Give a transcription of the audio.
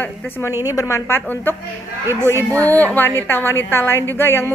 Testimoni ini bermanfaat untuk ibu-ibu, wanita-wanita lain juga yang